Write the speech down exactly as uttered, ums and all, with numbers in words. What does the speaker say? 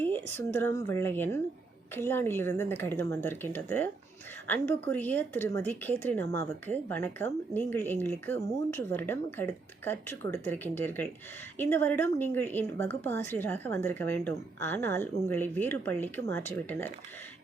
சுந்தரம் வெள்ளையன், கிள்ளானிலிருந்து இந்த கடிதம் வந்திருக்கின்றது. அன்புக்குரிய திருமதி கேத்ரின் அம்மாவுக்கு வணக்கம். நீங்கள் எங்களுக்கு மூன்று வருடம் கடு கற்றுக் கொடுத்திருக்கின்றீர்கள். இந்த வருடம் நீங்கள் என் வகுப்பு ஆசிரியராக வந்திருக்க வேண்டும். ஆனால் உங்களை வேறு பள்ளிக்கு மாற்றிவிட்டனர்.